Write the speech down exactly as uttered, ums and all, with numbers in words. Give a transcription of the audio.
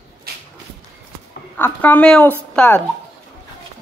আকামে ওস্তাদ।